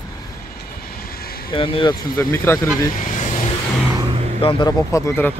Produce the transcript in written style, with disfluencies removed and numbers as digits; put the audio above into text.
Yana nerede tushunsa mikrokredit. Bu yon taraf обходной taraf.